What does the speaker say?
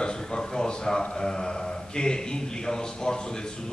Su qualcosa che implica uno sforzo del sudore.